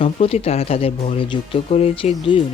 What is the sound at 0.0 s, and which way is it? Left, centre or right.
Speech, left.